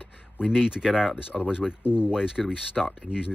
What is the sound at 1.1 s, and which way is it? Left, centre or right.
Speech, right.